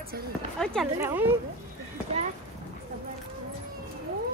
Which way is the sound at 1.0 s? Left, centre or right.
Centre.